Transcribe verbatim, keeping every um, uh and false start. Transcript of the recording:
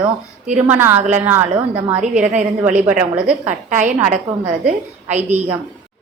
திருமணம் ஆகலைனாலும் இந்த மாதிரி விரதம் இருந்து வழிபடுறவங்களுக்கு கட்டாயம் நடக்குங்கிறது ஐதீகம்.